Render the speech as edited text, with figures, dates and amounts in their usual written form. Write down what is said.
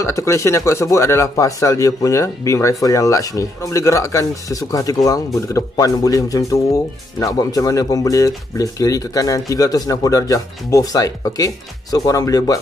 Articulation yang aku nak sebut adalah pasal dia punya beam rifle yang large ni. Korang boleh gerakkan sesuka hati korang, boleh ke depan boleh macam tu, nak buat macam mana pun boleh, boleh kiri ke kanan 360 darjah both side. Okay, so korang boleh buat.